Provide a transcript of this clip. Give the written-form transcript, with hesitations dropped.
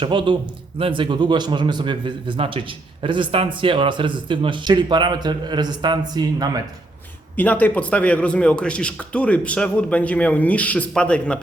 Przewodu. Znając jego długość, możemy sobie wyznaczyć rezystancję oraz rezystywność, czyli parametr rezystancji na metr. I na tej podstawie, jak rozumiem, określisz, który przewód będzie miał niższy spadek.